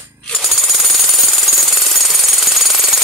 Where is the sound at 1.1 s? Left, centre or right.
Centre.